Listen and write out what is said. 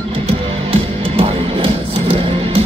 My best friend.